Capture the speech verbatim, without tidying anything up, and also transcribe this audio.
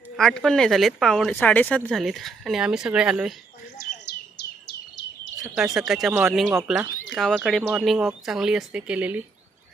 आठ पण नाही झालेत, पावणे साडेसात झालेत आणि आम्ही सगळे आलो आहे सकाळ सकाळच्या मॉर्निंग वॉकला. गावाकडे मॉर्निंग वॉक चांगली असते केलेली.